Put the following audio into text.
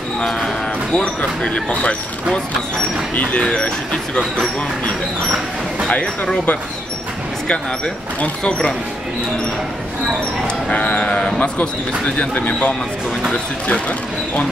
На горках или попасть в космос, или ощутить себя в другом мире. А это робот из Канады. Он собран московскими студентами Бауманского университета. Он